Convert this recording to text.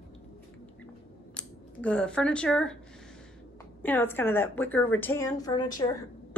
The furniture, you know, it's kind of that wicker rattan furniture.